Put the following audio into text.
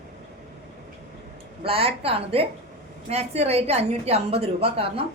Black ആണിത്. Maxi rate 550 രൂപ. കാരണം